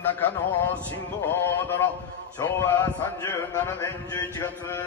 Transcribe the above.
中野慎吾殿、昭和37年11月。